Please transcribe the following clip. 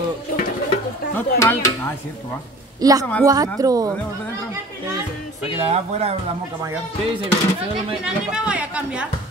No está mal. Ah, es cierto, va. Las 4. Porque la de afuera la moca mayor. ¿Qué dice? Al final ni me voy a cambiar.